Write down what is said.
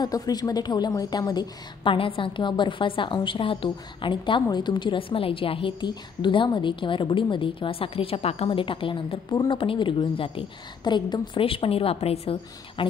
होतं, फ्रीजमध्ये ठेवल्यामुळे त्यामध्ये पाण्याचा किंवा बर्फाचा अंश राहतो आणि त्यामुळे तुमची रसमलाई जी आहे ती दुधामध्ये किंवा रबडीमध्ये किंवा साखरेच्या पाकामध्ये टाकल्यानंतर पूर्णपणे विरघळून जाते. तर एकदम फ्रेश पनीर वापरायचं आणि.